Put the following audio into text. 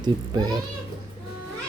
ที่ 8